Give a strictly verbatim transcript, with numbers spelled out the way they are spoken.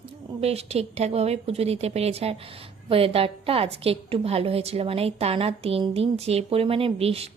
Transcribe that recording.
বেশ ঠিকঠাকভাবে পুজো দিতে পেরেছে। আর ওয়েদারটা আজকে একটু ভালো হয়েছিল, মানে এই টানা তিন দিন যে পরিমাণে বৃষ্টি।